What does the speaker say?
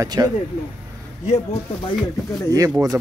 अच्छा। ये देख लो, ये बहुत तबाही आर्टिकल है। ये बहुत।